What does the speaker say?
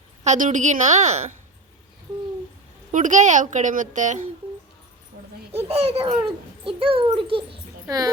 ಅದು ಹುಡುಗಿನಾ? ಹುಡ್ಗ ಯಾವ ಕಡೆ ಮತ್ತೆ? ಇದು ಹುಡುಗಿ. ಹಾಂ.